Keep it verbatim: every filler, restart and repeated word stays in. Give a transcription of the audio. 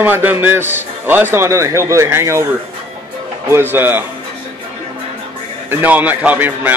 I done this, the last time I done a Hillbilly Hangover was, uh, no, I'm not copying from